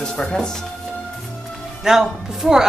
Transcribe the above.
SquarePants. Now, before